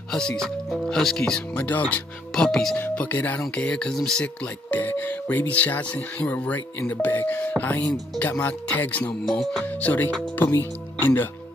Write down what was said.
Hussies, huskies, my dogs, puppies. Fuck it, I don't care, 'cause I'm sick like that. Rabies shots and right in the bag. I ain't got my tags no more, so they put me in the.